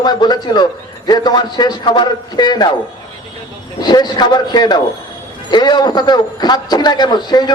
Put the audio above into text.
সময় বলেছিল যে তোমার শেষ খাবার খেয়ে নাও, শেষ খাবার খেয়ে নাও। এই অবস্থাতেও খাচ্ছি না কেন? সেই।